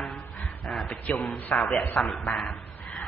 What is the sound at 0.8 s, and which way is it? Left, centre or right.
Speech, left.